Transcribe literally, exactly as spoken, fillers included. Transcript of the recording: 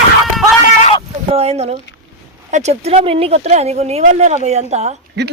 ఐదు వందలు అది చెప్తున్నప్పుడు ఎన్ని కొత్తరా నీకు? నీ వల్లే రా ఇదంతా.